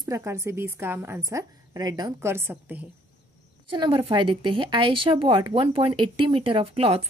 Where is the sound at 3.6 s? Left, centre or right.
Centre.